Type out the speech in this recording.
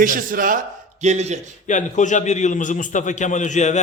Peşi sıra gelecek. Yani koca bir yılımızı Mustafa Kemal Hoca'ya.